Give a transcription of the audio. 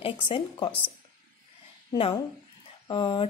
X and cos. Now